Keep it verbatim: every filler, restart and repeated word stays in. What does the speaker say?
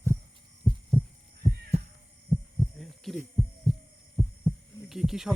কি রে, কি কি সব?